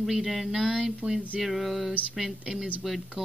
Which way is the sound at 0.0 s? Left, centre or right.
Centre.